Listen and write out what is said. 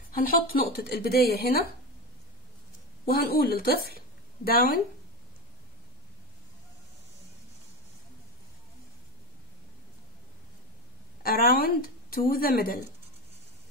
هنحط نقطة البداية هنا وهنقول للطفل down around to the middle.